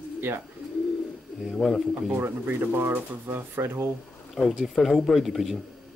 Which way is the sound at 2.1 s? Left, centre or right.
Right.